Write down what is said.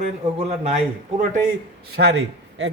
ওগুলা নাই, পুরোটাই শাড়ি।